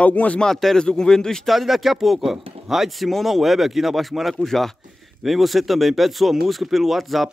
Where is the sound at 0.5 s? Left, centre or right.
Centre.